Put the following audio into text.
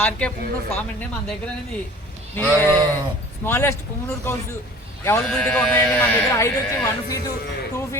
RK Punganur form అండి. మన దగ్గర అనేది మీ స్మాలెస్ట్ పుంగనూరు కౌస్ అవైలబిలిటీగా ఉన్నాయండి. మన దగ్గర హైట్ వచ్చి 1 ఫీటు, 2 ఫీట్.